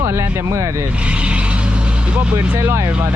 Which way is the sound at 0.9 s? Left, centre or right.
Right.